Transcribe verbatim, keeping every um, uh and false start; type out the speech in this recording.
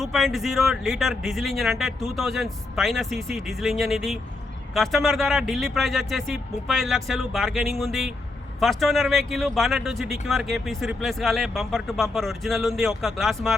Two point zero litre diesel engine అంటే two thousand పైన CC diesel engine ఇది. Customer ధర ఢిల్లీ ప్రైస్ వచ్చేసి ముప్పై ఐదు లక్షలు, బార్గెనింగ్ ఉంది. First owner vehicle, bonnet నుంచి డిక్కి వరకు ఏ పీస్ రిప్లేస్ కాలే. Bumper to bumper original ఉంది. ఒక్క గ్లాస్ మార్.